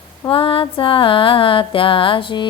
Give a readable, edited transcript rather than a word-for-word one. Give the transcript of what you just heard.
वाचा त्याशी.